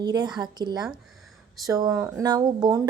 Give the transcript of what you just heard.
ನೀರೇ ಹಾಕಿಲ್ಲ. ಸೊ ನಾವು ಬೋಂಡ.